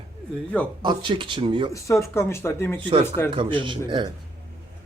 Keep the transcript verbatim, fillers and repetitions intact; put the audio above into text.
Ee, yok. Bu At çek için mi? Yok. Sörf kamışlar deminki Sörf kamış gösterdiklerimiz. için. Evet.